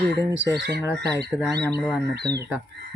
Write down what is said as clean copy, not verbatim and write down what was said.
വീടും വിശേഷങ്ങളൊക്കെ ആയിട്ട് ഇതാ നമ്മൾ വന്നിട്ടുണ്ട് കേട്ടോ.